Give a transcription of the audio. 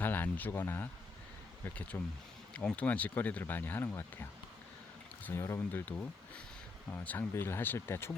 잘 안 주거나 이렇게 좀 엉뚱한 짓거리들을 많이 하는 것 같아요. 그래서 여러분들도 장비를 하실 때 초보